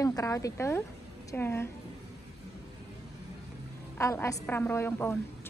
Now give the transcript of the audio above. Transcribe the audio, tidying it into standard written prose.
ក្រោយតិចទៅចា LS 500បងប្អូន។